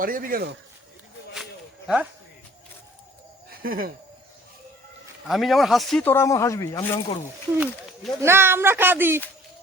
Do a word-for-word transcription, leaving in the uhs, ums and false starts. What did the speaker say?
বাড়ি যাবি কেন? হ্যাঁ, আমি যেমন হাসছি তোরা এমন হাসবি, আমি যেমন করবো। না, আমরা কাঁদি।